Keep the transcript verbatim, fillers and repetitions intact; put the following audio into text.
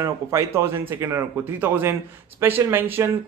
runner को five thousand, second runner को three thousand, special mention.